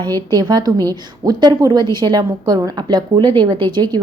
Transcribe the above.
आहे तेव्हा तुम्ही उत्तर पूर्व दिशेला मुख करून आपल्या कुलदेवतेचे किंवा